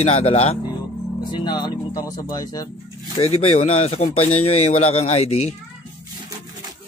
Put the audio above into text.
Dinadala? Hindi ho. Kasi nakakalimutan ko sa bahay, sir. Pwede ba yun na sa kumpanya nyo eh, wala kang ID?